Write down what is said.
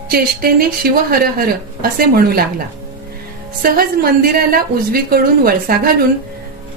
चेष्टेने शिव हर हर असे म्हणू लागला. सहज मंदिराला उजवीकडून वळसा घालून.